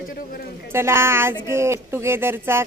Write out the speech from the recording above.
चला, आज गेट टुगेदरचा.